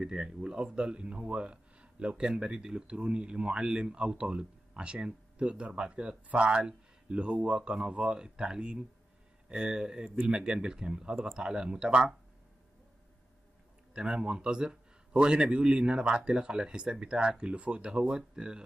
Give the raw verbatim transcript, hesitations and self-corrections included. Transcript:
بتاعي. والأفضل ان هو لو كان بريد إلكتروني لمعلم أو طالب، عشان تقدر بعد كده تفعل اللي هو كنفا التعليم بالمجان بالكامل. هضغط على متابعة، تمام، وانتظر. هو هنا بيقول لي ان أنا بعت لك على الحساب بتاعك اللي فوق دهوت.